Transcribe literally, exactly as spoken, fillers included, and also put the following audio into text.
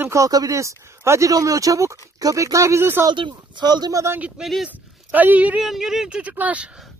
Kalkabiliriz. Hadi Romeo çabuk. Köpekler bize saldır saldırmadan gitmeliyiz. Hadi yürüyün yürüyün çocuklar.